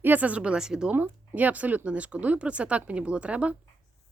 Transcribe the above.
Я це зробила свідомо, я абсолютно не шкодую про це, так мені було треба.